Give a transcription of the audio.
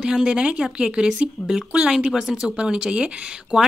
ध्यान देना है कि आपकी एक्यूरेसी बिल्कुल 90% से ऊपर होनी चाहिए। क्वांट।